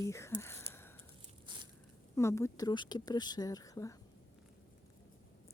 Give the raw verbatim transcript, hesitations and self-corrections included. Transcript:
Мабуть, трошки пришерхла.